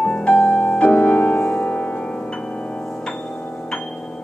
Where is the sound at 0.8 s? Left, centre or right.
Left.